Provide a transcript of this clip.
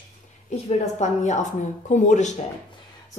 Ich will das bei mir auf eine Kommode stellen.